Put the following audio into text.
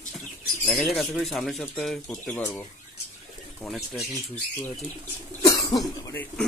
দেখা যাক, আশা করি সামনের সপ্তাহে করতে পারবো। অনেকটা এখন সুস্থ আছি।